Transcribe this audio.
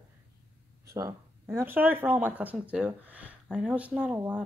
So, and I'm sorry for all my cussing too. I know it's not a lot.